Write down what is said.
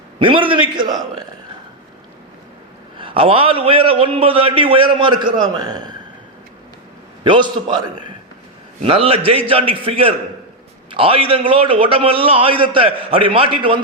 நிமிர்ந்து நிற்கிறான் அவன். அவன் ஆள் உயர 9 அடி உயரமா இருக்கிறான் அவன். யோசித்து பாருங்க, நல்ல ஜெய்ஜாண்டிக் ஃபிகர், ஆயுதங்களோடு உடம்பெல்லாம் ஆயுதத்தை அப்படி மாட்டிட்டு வந்து.